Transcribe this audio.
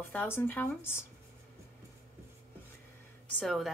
12,000 pounds. So